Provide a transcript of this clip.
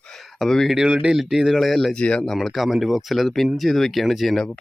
അപ്പോൾ വീഡിയോകൾ ഡിലീറ്റ് ചെയ്ത് കളയല്ല ചെയ്യുക, നമ്മൾ കമൻറ്റ് ബോക്സിൽ അത് പിൻ ചെയ്ത് വെക്കുകയാണ് ചെയ്യുന്നത്. അപ്പോൾ.